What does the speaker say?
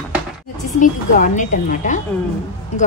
వచ్చేసి మీకు గార్నెట్ అనమాట.